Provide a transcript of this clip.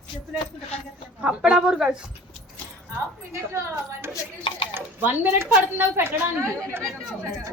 అప్పుడప్పుడు guys. 1 minute పడుతుంది అవి పెట్టడానికి.